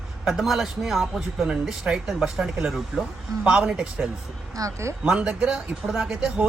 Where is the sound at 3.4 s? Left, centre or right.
Centre.